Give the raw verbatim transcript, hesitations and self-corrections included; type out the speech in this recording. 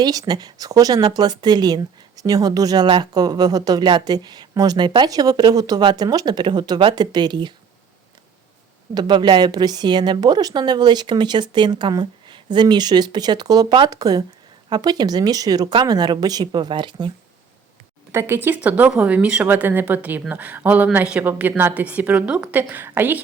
Схоже на пластилін. З нього дуже легко виготовляти, можна і печиво приготувати, можна приготувати пиріг. Добавляю просіяне борошно невеличкими частинками, замішую спочатку лопаткою, а потім замішую руками на робочій поверхні. Таке тісто довго вимішувати не потрібно. Головне, щоб об'єднати всі продукти, а їх